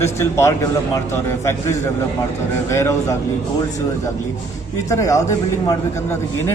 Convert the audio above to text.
Industrial park develop ಮಾಡ್ತಾವ್ರೆ, factories develop ಮಾಡ್ತಾರೆ, wear house ಆಗಲಿ, ಕೋಲ್ಡ್ ಸ್ಟೋರೇಜ್ ಆಗಲಿ, ಈ ಥರ ಯಾವುದೇ ಬಿಲ್ಡಿಂಗ್ ಮಾಡಬೇಕಂದ್ರೆ ಅದಕ್ಕೆ ಏನೇ.